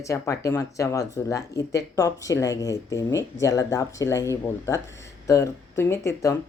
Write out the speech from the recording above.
पाठीमागच्या बाजूला इथे टॉप शिलाई घ्यायते मी, ज्याला दाब शिलाईही बोलतात. तर तुम्ही तिथं.